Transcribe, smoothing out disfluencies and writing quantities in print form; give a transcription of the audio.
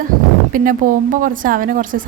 പിന്നെ പോകുമ്പോൾ അവന് കുറച്ച്.